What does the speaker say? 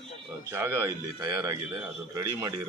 ಜಾಗ ಇಲ್ಲಿ ತಯಾರಾಗಿದೆ. ಅದನ್ನು ರೆಡಿ ಮಾಡಿ.